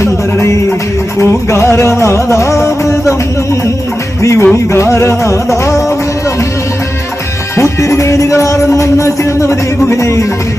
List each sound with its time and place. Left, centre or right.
0.0 s music: left
7.5 s music: left